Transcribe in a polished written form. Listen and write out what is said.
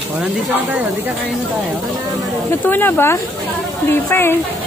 O, nandito na tayo. Hindi ka kain na tayo. Luto na ba? Hindi pa eh.